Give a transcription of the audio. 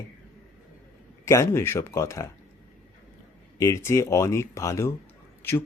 কেন এসব কথা? এর চেয়ে অনেক ভালো চুপ।